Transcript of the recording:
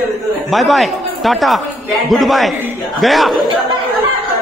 Bye bye, tata, good bye, गया।